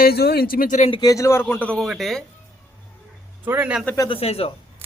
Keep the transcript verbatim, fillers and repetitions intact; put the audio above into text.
Size ఇంచుమించు రెండు కేజీల వరకు ఉంటుంది ఒక్కొక్కటి. చూడండి ఎంత పెద్ద సైజు.